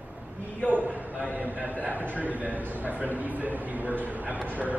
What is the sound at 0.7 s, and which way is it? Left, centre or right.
A man's voice, right.